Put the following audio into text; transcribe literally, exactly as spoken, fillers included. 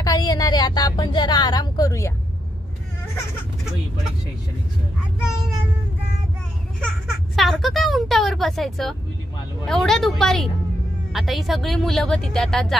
संध्याकाळी येणार आहे. आता आपण जरा आराम करूया. ही पण एक शैक्षणिक सहल. सारखं काय उंटावर बसायचं डोंबिवली मालवण. एवढ्या दुपारी? आता ही सगळी मुलं बघ तिथे आता. जा.